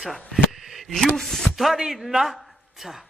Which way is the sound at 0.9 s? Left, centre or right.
Centre.